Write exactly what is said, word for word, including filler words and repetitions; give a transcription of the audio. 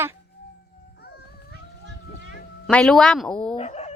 ไม่รวมโอ้